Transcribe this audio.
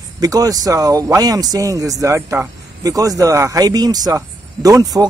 Because why I'm saying is that because the high beams don't focus.